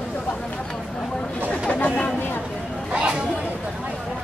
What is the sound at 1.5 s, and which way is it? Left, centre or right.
Chatter, left.